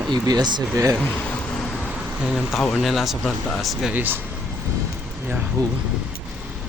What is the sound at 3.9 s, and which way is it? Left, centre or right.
Speech, right.